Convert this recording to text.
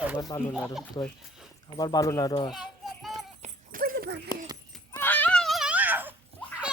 আবার বালু না তো, আবার বালু না।